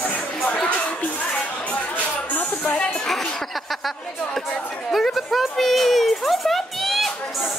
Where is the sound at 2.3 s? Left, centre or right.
Left.